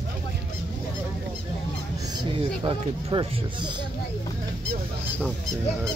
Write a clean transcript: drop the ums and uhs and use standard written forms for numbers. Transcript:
See if I could purchase something.